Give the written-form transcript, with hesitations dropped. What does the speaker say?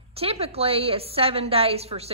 Typically, it's 7 days for